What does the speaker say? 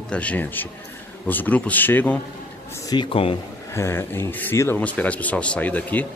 Muita gente. Os grupos chegam, ficam em fila. Vamos esperar esse pessoal sair daqui.